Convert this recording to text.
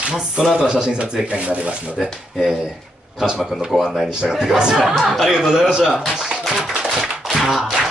この後は写真撮影会になりますので、川島君のご案内に従ってください。ありがとうございました。